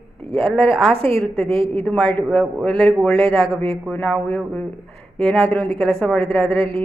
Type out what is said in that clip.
ಎಲ್ಲರ ಆಸೆ ಇರುತ್ತದೆ, ಇದು ಮಾಡಿ ಎಲ್ಲರಿಗೂ ಒಳ್ಳೆಯದಾಗಬೇಕು, ನಾವು ಏನಾದರೂ ಒಂದು ಕೆಲಸ ಮಾಡಿದರೆ ಅದರಲ್ಲಿ.